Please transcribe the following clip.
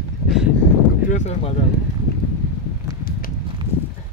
गुप्तवीर sir माझा.